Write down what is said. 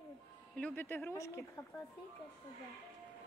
Любит игрушки? А ну-ка, посмотри-ка сюда.